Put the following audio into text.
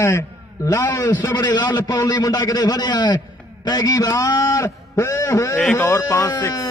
लाओ इस बड़े गल पाउली मुंडा किते वधिया है, पै गई बार। हो एक और 5 6।